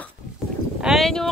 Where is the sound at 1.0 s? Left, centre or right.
Centre.